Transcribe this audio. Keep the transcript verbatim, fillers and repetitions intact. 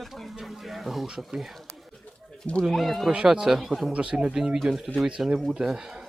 Глушаки. Буду, наверное, прощатися, тому що сильно длинні відео ніхто дивитися не буде.